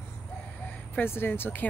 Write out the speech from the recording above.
Presidential